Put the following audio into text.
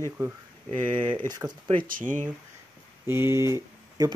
Ele fica tudo pretinho. E eu